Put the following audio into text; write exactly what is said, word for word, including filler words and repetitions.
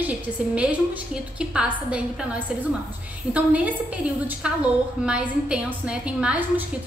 Aegypti, esse mesmo mosquito que passa dengue para nós seres humanos. Então, nesse período de calor mais intenso, né, tem mais mosquitos.